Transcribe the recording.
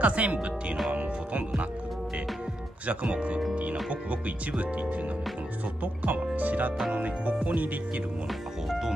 下線部っていうのはもうほとんどなくって、クジャク目っていうのはごくごく一部って言ってるので、この外側、白田のね、ここにできるものがほとん